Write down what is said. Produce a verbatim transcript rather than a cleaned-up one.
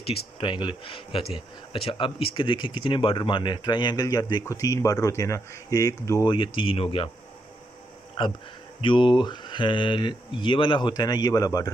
Triangle कहते हैं। अच्छा, अब इसके देखें कितने बॉर्डर मान रहे हैं ट्रायंगल यार, देखो तीन बॉर्डर होते हैं ना, एक दो या तीन हो गया। अब जो ये वाला होता है ना, ये वाला बॉर्डर।